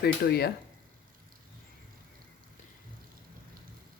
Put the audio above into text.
पेटवूया.